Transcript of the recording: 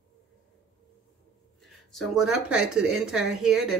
So I'm going to apply it to the entire hair, then